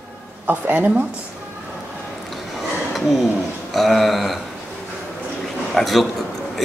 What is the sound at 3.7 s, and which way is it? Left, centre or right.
Speech, centre.